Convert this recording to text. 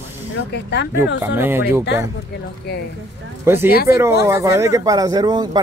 Los que están, pero solo Yuca, men, yuca. por estar, porque los que... Pues sí, pero acuérdate que para hacer un, para